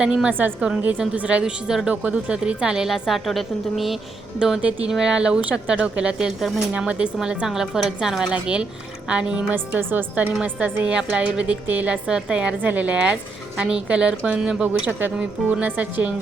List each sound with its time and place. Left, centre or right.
0.0 s a woman's voice: centre
0.3 s a woman's voice: right
1.1 s speech: right
2.8 s a woman's voice: centre
4.4 s a woman's voice: centre
7.4 s a woman's voice: centre
8.3 s speech: right
9.5 s a woman's voice: right
12.0 s speech: centre
12.6 s a woman's voice: right
14.8 s speech: right
15.2 s speech: right
15.6 s a woman's voice: right